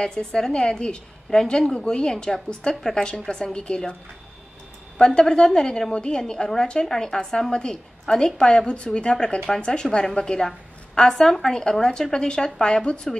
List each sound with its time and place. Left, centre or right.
0.0 s a woman's voice: centre
4.9 s a woman's voice: centre